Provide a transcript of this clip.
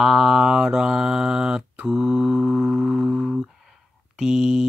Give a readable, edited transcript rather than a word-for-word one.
R 2 T.